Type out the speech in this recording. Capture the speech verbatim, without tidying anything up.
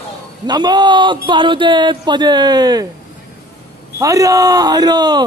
नमो पार्वते पदे, हर हर.